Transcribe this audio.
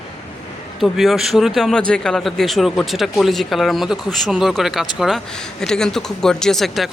তো ভিউয়ার্স, শুরুতে আমরা যে কালারটা দিয়ে শুরু করছি এটা কলিজি কালারের মধ্যে খুব সুন্দর করে কাজ করা। এটা কিন্তু খুব গর্জিয়াস একটা।